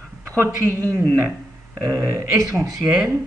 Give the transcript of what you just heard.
Protéines essentielles.